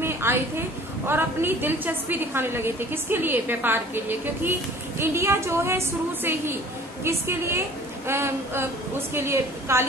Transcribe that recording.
में आए थे और अपनी दिलचस्पी दिखाने लगे थे। किसके लिए? व्यापार के लिए। क्योंकि इंडिया जो है शुरू से ही किसके लिए, उसके लिए काली।